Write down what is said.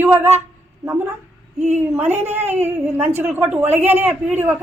ಇವಾಗ ನಮ್ಮನ್ನ ಈ ಮನೆಯೇ ಲಂಚ್ಗಳು ಕೊಟ್ಟು ಒಳಗೇನೆ PDO.